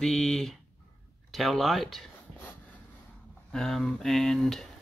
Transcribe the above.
The tail light, and